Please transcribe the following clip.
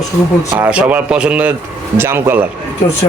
আর সবার পছন্দের জাম কালার। এটা হচ্ছে।